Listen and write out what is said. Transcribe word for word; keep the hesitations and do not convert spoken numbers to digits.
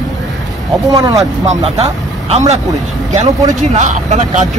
অবমাননার মামলাটা আমরা করেছি। কেন করেছি না, আপনারা কার্য।